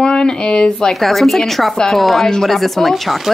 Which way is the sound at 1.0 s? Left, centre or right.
Centre.